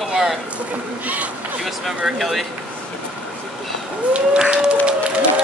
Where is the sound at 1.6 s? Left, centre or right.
Centre.